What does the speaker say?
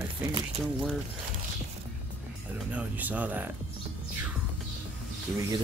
My fingers don't work. I don't know. You saw that. Did we get